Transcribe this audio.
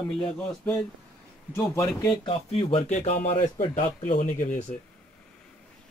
मिलेगा। उस पर जो वर्क है काफ़ी वर्क के काम आ रहा है इस पर डार्क कलर होने की वजह से।